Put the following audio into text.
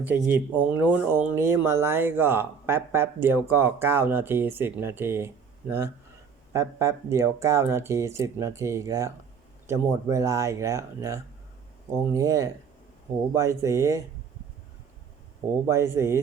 จะหยิบองค์นู้นองค์นี้มาไล่ก็แป๊บแป๊บเดียวก็9 นาที10 นาทีนะ แป๊บแป๊บเดียว9 นาที10 นาทีอีกแล้ว จะหมดเวลาอีกแล้วนะ องค์นี้ หูใบสี หูใบสี